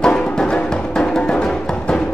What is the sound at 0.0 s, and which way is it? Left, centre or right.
Music, centre.